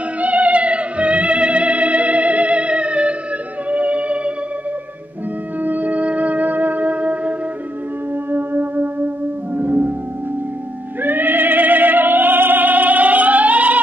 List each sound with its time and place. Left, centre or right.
0.2 s music: right
5.6 s music: right
8.3 s music: right
11.0 s opera: right